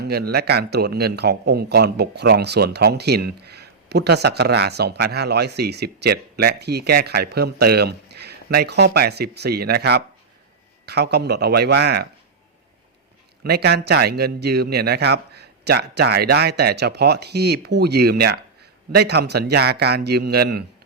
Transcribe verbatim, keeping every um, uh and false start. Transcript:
เงินและการตรวจเงินขององค์กรปกครองส่วนท้องถิ่น พุทธศักราช สองพันห้าร้อยสี่สิบเจ็ด และที่แก้ไขเพิ่มเติม ในข้อ แปดสิบสี่ นะครับ เขากำหนดเอาไว้ว่า ในการจ่ายเงินยืมเนี่ยนะครับ จะจ่ายได้แต่เฉพาะที่ผู้ยืมเนี่ยได้ทำสัญญาการยืมเงิน